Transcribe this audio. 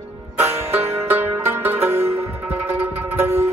(no speech)